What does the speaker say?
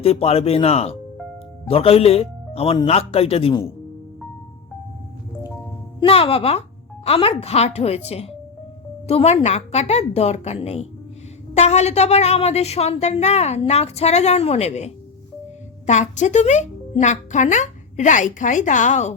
পারবে না। দরকার হইলে আমার নাক কাইটা দিমু। না বাবা, আমার ঘাট হয়েছে, তোমার নাক কাটার দরকার নেই। তাহলে তো আবার আমাদের সন্তানরা নাক ছাড়া জন্ম নেবে। তার চেয়ে তুমি নাকখানা রাইখাই দাও।